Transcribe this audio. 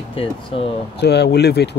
So we leave it.